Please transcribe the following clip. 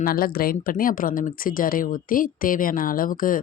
நல்லா கிரைண்ட் பண்ணி அப்புறம் அந்த மிக்ஸி ஜாரே ஊற்றி தேவையான அளவுக்கு.